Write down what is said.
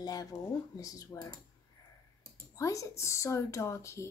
Level. This is where. Why is it so dark here?